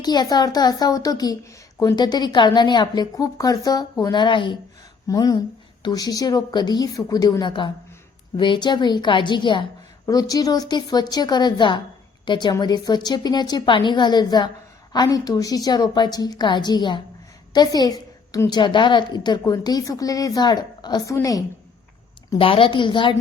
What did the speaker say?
की याचा अर्थ असा होतो की कोणत्या तरी कारणाने आपले खूप खर्च होणार आहे. म्हणून तुळशीचे रोप कधीही सुकू देऊ नका. वेळच्या वेळी काळजी घ्या. रोजची रोज ते स्वच्छ करत जा. त्याच्यामध्ये स्वच्छ पिण्याचे पाणी घालत जा आणि तुळशीच्या रोपाची काळजी घ्या. तसेच तुमच्या दारात इतर कोणतेही सुकलेले झाड असू नये. दारातील झाड.